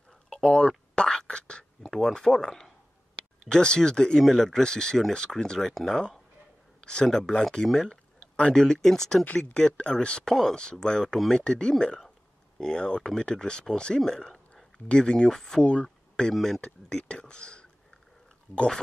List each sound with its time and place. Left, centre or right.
0.3 s a sound: centre
1.9 s speech: centre
6.8 s a sound: centre
7.1 s speech: centre
16.3 s speech: centre
16.6 s speech: centre